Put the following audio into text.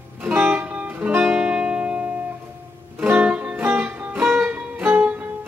(no speech)